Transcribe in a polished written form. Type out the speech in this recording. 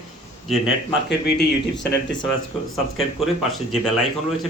যে net market BD YouTube চ্যানেলটি subscribe করে পাশে যে বেল আইকন রয়েছে।